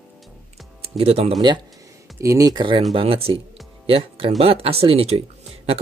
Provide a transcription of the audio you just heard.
Gitu teman-teman ya. Ini keren banget sih. Ya, keren banget asli nih cuy. Nah,